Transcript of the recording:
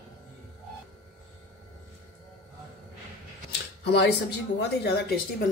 हमारी सब्जी बहुत ही ज़्यादा टेस्टी बन।